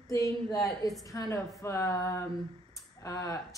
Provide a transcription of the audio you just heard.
Thing that it's kind of